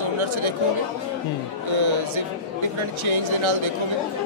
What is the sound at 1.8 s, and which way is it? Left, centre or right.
Speech, right.